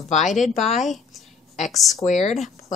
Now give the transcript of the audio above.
Divided by x squared.